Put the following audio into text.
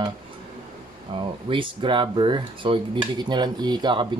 Waste grabber. So, didikit nyo lang, ikakabit.